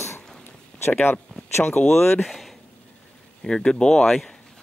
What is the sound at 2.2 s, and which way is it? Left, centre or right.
Speech, centre.